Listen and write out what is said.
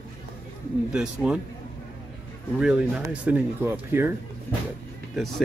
This one, really nice. And then you go up here, you got the